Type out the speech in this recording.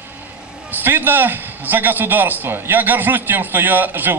Стыдно за государство. Я горжусь тем, что я живу.